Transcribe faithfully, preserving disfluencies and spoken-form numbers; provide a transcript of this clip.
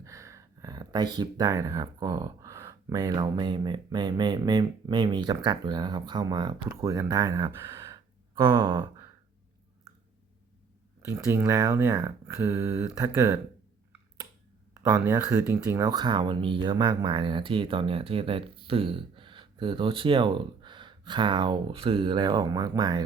ใต้คลิปได้นะครับ ก็ ไม่เราไม่ไม่ไม่ไม่ไม่ไม่ไม่มีจำกัดอยู่แล้วนะครับ เข้ามาพูดคุยกันได้นะครับ ก็ จริงๆแล้วเนี่ยคือถ้าเกิด ตอนนี้คือจริง ๆ แล้วข่าวมันมีเยอะมากมายเลยนะที่ตอนนี้ที่ในสื่อ สื่อโซเชียล ข่าวสื่ออะไรออกมากมาย